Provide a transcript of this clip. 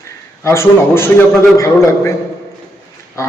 আসুন, অবশ্যই আপনাদের ভালো লাগবে।